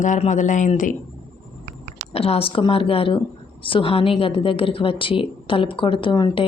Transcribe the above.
కంగారు మొదలైంది. రాజ్ కుమార్ గారు సుహానీ గది దగ్గరికి వచ్చి తలుపు కొడుతూ ఉంటే.